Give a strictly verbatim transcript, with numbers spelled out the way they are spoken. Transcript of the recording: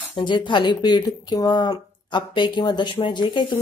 म्हणजे थालीपीठ किंवा आप्पे किंवा दशम्या जे काही तुम्ही.